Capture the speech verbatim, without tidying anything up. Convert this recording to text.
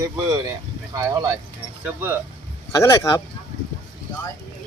เซิร์ฟเวอร์เนี่ยขายเท่าไหร่ เซิร์ฟเวอร์ ขายเท่าไหร่ครับ